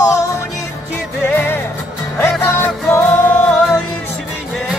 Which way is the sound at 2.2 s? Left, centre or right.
Left.